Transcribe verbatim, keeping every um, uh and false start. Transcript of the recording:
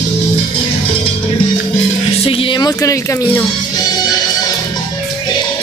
Seguiremos con el camino.